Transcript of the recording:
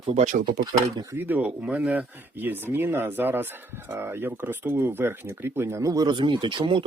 Ви бачили по попередніх відео, у мене є зміна. Зараз я використовую верхнє кріплення. Ну, ви розумієте, чому?